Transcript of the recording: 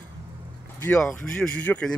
Puis alors, je vous jure qu'il y a des